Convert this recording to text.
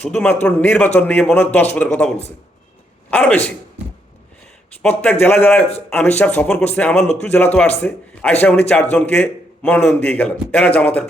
শুধুমাত্র নির্বাচন নিয়ে মনে হয় 10 পদের কথা বলছে, আর বেশি। প্রত্যেক জেলা জেলায় আমির সাহেব সফর করছে, আমার লক্ষ্মী জেলা তো আসছে, আইসা উনি 4 জনকে মনোনয়ন দিয়ে গেলেন, এরা জামাতের।